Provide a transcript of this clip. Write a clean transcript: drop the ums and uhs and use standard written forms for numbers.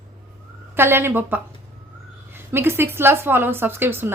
కళ్యాణి బొప్ప, మీకు 6 lakhs followers subscribers ఉన్నారు.